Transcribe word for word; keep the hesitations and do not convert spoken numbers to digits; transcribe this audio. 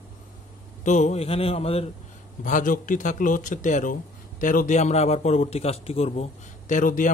তো এখানে আমাদের ভাজকটি থাকলো হচ্ছে তেরো। তেরো দিয়ে আমরা আবার পরবর্তী কাজটি করব। তেরো দিয়ে।